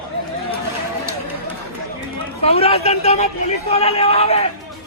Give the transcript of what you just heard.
Saurashtra જનતામાં police વાળા લેવા આવે.